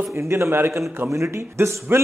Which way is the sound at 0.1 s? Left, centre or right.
Right.